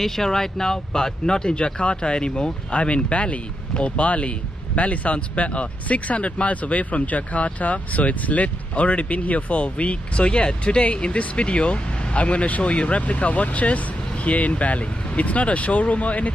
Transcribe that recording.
Indonesia right now, but not in Jakarta anymore. I'm in Bali or Bali. Bali sounds better. 600 miles away from Jakarta, so it's lit. Already been here for a week. So yeah, today in this video, I'm gonna show you replica watches here in Bali. It's not a showroom or anything.